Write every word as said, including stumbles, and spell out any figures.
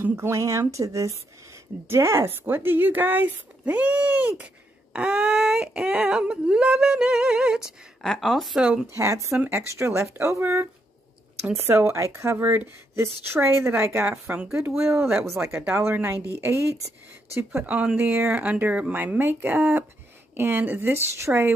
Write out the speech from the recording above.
Glam to this desk. What do you guys think? I am loving it. I also had some extra left over, and so I covered this tray that I got from Goodwill that was like a dollar ninety-eight to put on there under my makeup. And this tray